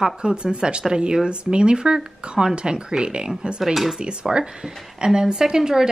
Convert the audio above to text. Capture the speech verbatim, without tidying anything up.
Top coats and such that I use mainly for content creating is what I use these for. And then second drawer